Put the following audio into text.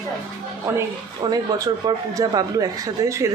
অনেক অনেক বছর পর পূজা বাবলু একসাথে।